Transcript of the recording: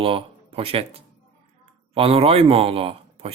Poşet. Van Oraymoğlu.